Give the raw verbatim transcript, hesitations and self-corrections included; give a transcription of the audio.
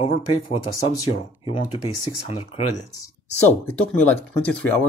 Overpay for the Sub-Zero. He want to pay six hundred credits. So it took me like twenty-three hours.